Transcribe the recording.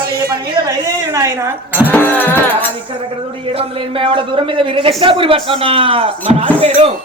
పని మీద బయలుదేరి నాయన. ఇక్కడ దగ్గర చూడు 780 దూరం మీద వీరదక్షాపురి పట్టుకున్నా మా నాన్న పేరు.